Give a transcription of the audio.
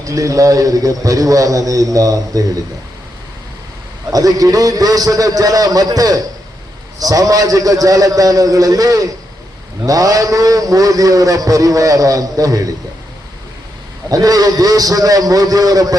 ಇಲ್ಲ, ಇವರಿಗೆ ಪರಿವಾರನೇ ಇಲ್ಲ ಅಂತ ಹೇಳಿದ. ಅದಕ್ಕೆ ಇಡೀ ದೇಶದ ಜನ ಮತ್ತೆ ಸಾಮಾಜಿಕ ಜಾಲತಾಣಗಳಲ್ಲಿ ನಾನು ಮೋದಿಯವರ ಪರಿವಾರ ಅಂತ ಹೇಳಿದ್ದ. ಅಂದ್ರೆ ಈ ದೇಶದ ಮೋದಿಯವರ.